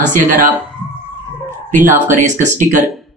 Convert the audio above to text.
यहाँ से अगर आप पिल ऑफ करें इसका स्टिकर।